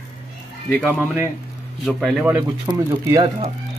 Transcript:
ये काम हमने जो पहले वाले गुच्छों में जो किया था।